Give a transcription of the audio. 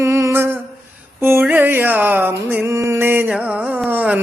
പുഴയാം നിന്നെ ഞാൻ.